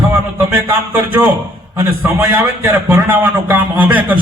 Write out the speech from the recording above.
થવાનું તમે કામ કરજો અને સમય આવે ને ત્યારે પરણાવવાનું કામ અમે કરશું.